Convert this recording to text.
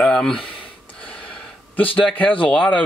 This deck has a lot